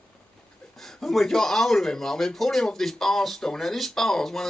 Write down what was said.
And we got hold of him, right? We pulled him off this bar stool. Now, this bar is one of